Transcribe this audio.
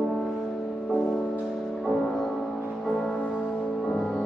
(no speech)